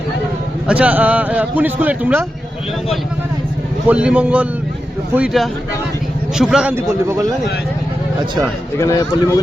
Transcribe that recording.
আচ্ছা, কোন স্কুলের তোমরা? পল্লীমঙ্গল। কইটা? শুভ্রাকান্তি পল্লীমঙ্গল না? আচ্ছা, এখানে পল্লীমঙ্গল।